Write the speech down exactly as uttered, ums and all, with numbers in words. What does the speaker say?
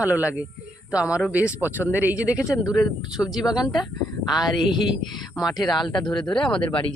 ভালো লাগে। তো আমারও বেশ পছন্দের। এই যে দেখেছেন দূরের সবজি বাগানটা, আর এই মাঠের আলটা ধরে ধরে আমাদের বাড়ি।